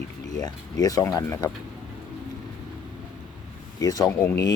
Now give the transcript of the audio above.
เหลือสองอันนะครับ เหรียญสององค์นี้